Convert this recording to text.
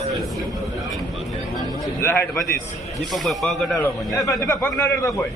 60 25. દીપકભાઈ, પગ અડાડો મને. એ ભાઈ દીપક, પગ ના અડાડતો કોઈ.